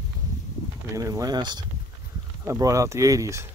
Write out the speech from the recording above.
And then last, I brought out the 80s.